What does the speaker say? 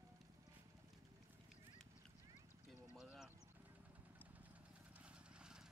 គេមកមើល។